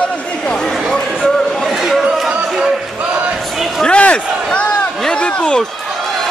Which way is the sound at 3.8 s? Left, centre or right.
Left.